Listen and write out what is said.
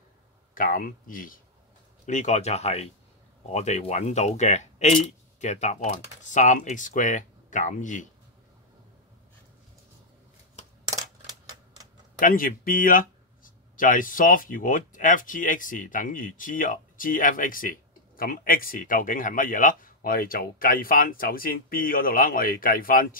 減2，呢個就係我哋揾到嘅 A 嘅答案，3x square 減2。跟住 B 啦，就係 solve 如果 f(g(x) 等於 g(f(x)，咁 x 究竟係乜嘢啦？我哋就計翻，首先 B 嗰度啦，我哋計翻。